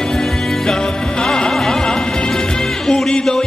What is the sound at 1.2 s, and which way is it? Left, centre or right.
Music, centre.